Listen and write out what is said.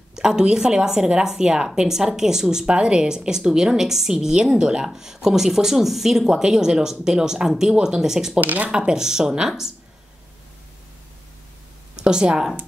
A tu hija le va a hacer gracia pensar que sus padres estuvieron exhibiéndola como si fuese un circo aquellos de los antiguos donde se exponía a personas. O sea,